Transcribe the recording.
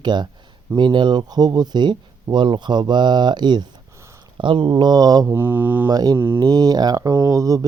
মিনাল খুবুসি ওয়াল খাবাইস। আল্লাহুম্মা ইন্নী আউযু।